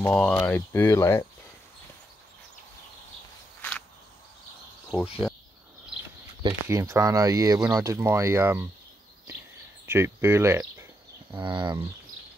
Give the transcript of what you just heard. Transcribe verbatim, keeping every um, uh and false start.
My burlap Porsche. Back again, whānau. Yeah, when I did my um, jute burlap um,